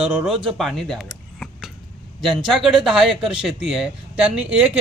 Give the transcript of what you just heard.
दररोज पाणी द्यावं. ज्यांच्याकडे 10 एकर शेती आहे त्यांनी 1